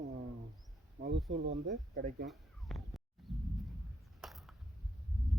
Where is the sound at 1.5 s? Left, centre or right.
Right.